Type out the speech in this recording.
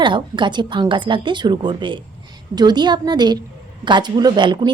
এছাড়াও গাছে ফাঙ্গাস লাগতে শুরু করবে। যদি আপনাদের গাছগুলো ব্যালকনি